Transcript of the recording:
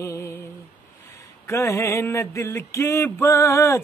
कहे न दिल की बात।